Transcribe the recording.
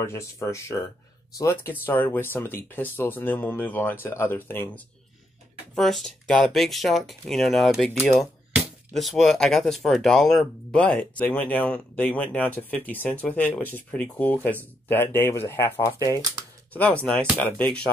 Just for sure. So let's get started with some of the pistols, and then we'll move on to other things. First, got a Big Shokk, you know, not a big deal. This was, I got this for $1, but they went down to 50 cents with it, which is pretty cool because that day was a half off day. So that was nice. Got a Big Shokk.